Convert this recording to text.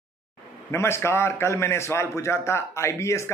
नमस्कार, कल मैंने सवाल पूछा था आईबीएस का।